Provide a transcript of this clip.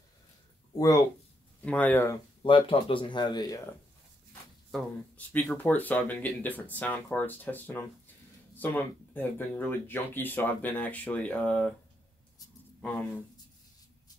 Well, my laptop doesn't have a speaker port, so I've been getting different sound cards, testing them. Some of them have been really junky, so I've been actually